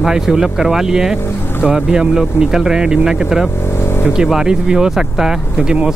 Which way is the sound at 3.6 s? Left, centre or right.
Left.